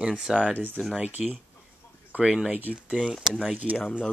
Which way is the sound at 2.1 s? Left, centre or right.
Centre.